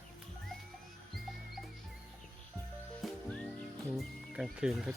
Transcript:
กลางคืนก็